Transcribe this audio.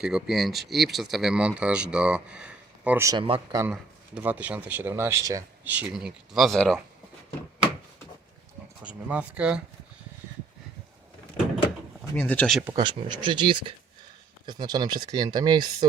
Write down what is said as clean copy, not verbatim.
5 i przedstawię montaż do Porsche Macan 2017, silnik 2.0. Otworzymy maskę. W międzyczasie pokażmy już przycisk w wyznaczonym przez klienta miejscu.